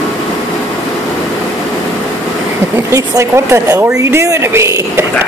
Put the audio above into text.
He's like, what the hell are you doing to me?